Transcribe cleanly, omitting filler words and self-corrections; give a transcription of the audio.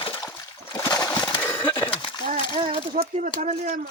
হ্যাঁ, হ্যাঁ, তো সত্যি চ্যানেলে।